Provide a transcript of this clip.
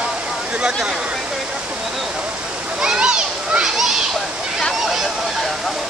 Di belakang.